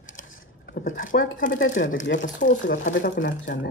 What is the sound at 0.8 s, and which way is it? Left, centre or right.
Speech, left.